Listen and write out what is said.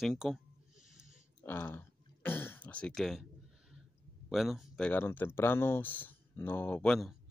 5. Así que, bueno, pegaron tempranos. No, bueno.